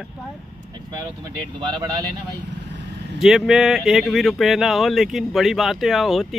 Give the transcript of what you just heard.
Expire हो तुम्हें date दोबारा बढ़ा लेना भाई। जेब में एक भी रुपये ना हो, लेकिन बड़ी बातें यहाँ होती।